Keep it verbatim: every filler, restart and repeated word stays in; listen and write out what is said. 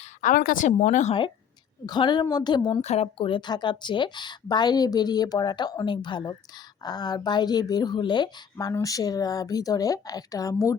আমার কাছে মনে হয় ঘরের মধ্যে মন খারাপ করে থাকার চেয়ে বাইরে বেরিয়ে পড়াটা অনেক ভালো। আর বাইরে বের হলে মানুষের ভিতরে একটা মুড।